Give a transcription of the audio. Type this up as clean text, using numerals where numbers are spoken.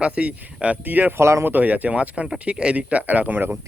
সেই তীরের ফলার মতো হয়ে যাচ্ছে, মাঝখানটা ঠিক এই দিকটা এরকম এরকম।